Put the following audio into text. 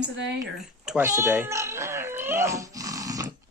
A day or? Twice a day. Wow.